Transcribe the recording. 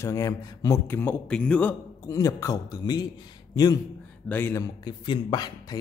Cho anh em một cái mẫu kính nữa cũng nhập khẩu từ Mỹ, nhưng đây là một cái phiên bản thay.